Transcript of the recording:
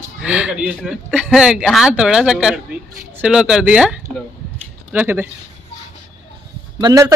हाँ थोड़ा सा कर स्लो कर दिया, रख दे। बंदर तो।